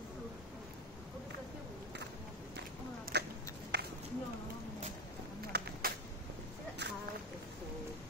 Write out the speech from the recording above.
Child is so.